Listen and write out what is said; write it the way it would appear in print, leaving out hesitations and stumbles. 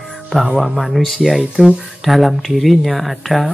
Bahwa manusia itu dalam dirinya ada